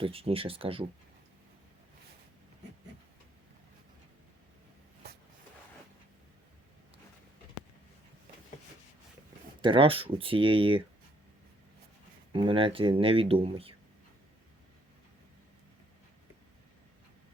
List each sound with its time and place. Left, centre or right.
0.0 s speech: right
9.6 s speech: centre
12.3 s speech: centre